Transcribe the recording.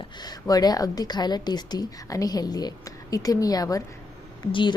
वड्या अगदी खायला टेस्टी आणि हेल्दी आहे. इथे मी यावर जिरं.